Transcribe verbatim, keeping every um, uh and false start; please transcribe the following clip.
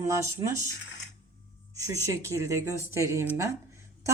Şu şekilde göstereyim ben.